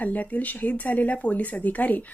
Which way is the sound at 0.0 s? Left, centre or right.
Left.